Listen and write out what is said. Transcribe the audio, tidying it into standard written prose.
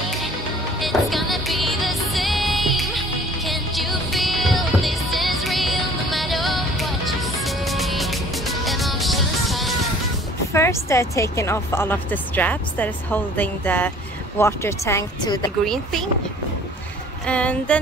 It's gonna be the same. Can't you feel this is real? No matter what you say, emotions. First, I've taken off all of the straps that is holding the water tank to the green thing. And then